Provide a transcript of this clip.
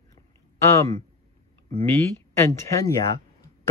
Me and Tenya.